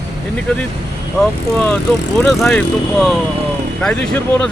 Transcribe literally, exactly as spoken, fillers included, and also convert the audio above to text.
यांनी कधी अ, प- जो बोनस आहे तो प- कायदेशीर बोनस.